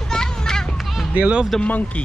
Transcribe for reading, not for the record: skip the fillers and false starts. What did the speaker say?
They love the monkey.